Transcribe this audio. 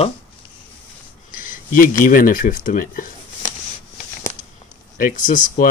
ये गिवन है फिफ्थ में, x square.